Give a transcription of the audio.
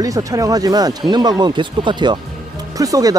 멀리서 촬영하지만 잡는 방법은 계속 똑같아요. 풀 속에다.